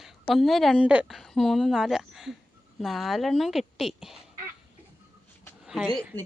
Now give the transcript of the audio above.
1 2 3 4 നാലെണ്ണം കിട്ടി. ഇത്.